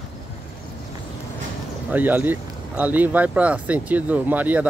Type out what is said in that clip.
Aí ali vai para sentido Maria da